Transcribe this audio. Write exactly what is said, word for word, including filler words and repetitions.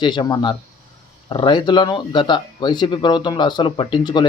చేశామన్నారు. రైతులను గత వైసీపీ ప్రభుత్వంలో అస్సలు పట్టించుకోలేదు.